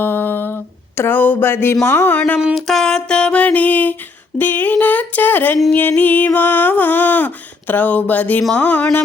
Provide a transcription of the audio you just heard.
திரௌபதி மானம் காத்தவனே தீனச்சரண்யனி வாவா. திரௌபதி மானம்.